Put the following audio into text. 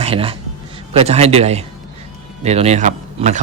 เห็นไหมเพื่อจะให้เดือย ตัวนี้นะครับมันเข้า